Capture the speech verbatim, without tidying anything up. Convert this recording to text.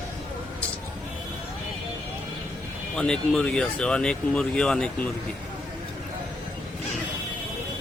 অনেক মুরগি আছে, অনেক মুরগি, অনেক মুরগি।